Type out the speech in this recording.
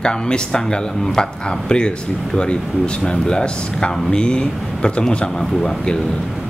Kamis tanggal 4 April 2019 kami bertemu sama Bu Wakil.